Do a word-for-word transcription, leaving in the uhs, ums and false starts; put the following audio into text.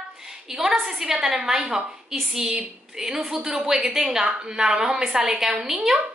Y como no sé si voy a tener más hijos y si en un futuro puede que tenga, a lo mejor me sale que es un niño.